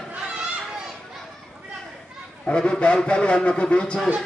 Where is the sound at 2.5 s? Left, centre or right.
Left.